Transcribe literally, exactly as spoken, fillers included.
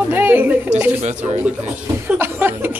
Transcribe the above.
Dang. These two bets are in the case.